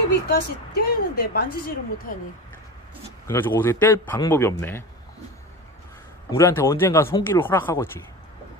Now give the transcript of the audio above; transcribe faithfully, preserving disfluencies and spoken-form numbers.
가시 떼어있는데 만지지를 못하니. 그러니까 저거 어떻게 뗄 방법이 없네. 우리한테 언젠가 손길을 허락하겠지.